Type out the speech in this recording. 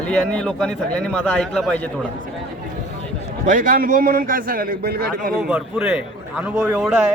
यांनी लोकांनी सगळ्यांनी माझा ऐकला पाहिजे थोडा. बाईक अनुभव म्हणून काय सांगाल एक बैलगाडी अनुभव भरपूर आहे, अनुभव एवढा आहे.